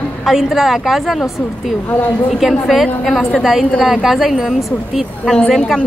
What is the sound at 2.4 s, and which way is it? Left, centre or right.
A woman's voice, centre.